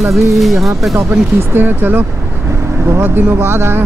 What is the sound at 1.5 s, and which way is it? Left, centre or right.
Speech, right.